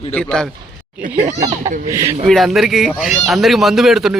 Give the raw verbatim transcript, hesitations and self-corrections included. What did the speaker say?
వీడందరికి అందరికి మందు పెడుతుండు.